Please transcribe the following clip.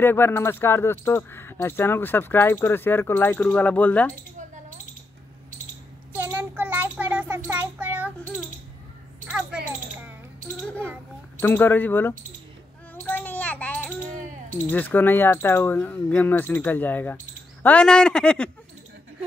एक बार नमस्कार दोस्तों, चैनल को सब्सक्राइब करो, शेयर करो, लाइक करो वाला बोल दा। चैनल को लाइक करो, सब्सक्राइब करो। अब तुम करो जी, बोलो। हमको नहीं आता है। जिसको नहीं आता है वो गेम में से निकल जाएगा। अरे नहीं नहीं।